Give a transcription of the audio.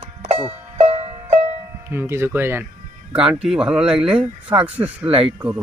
কিছু কয়ে যান। গানটি ভালো লাগলে সাকসেস লাইক করুন।